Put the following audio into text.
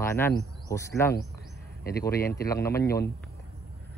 Hanan, hose lang. Eh di kuryente lang naman yon.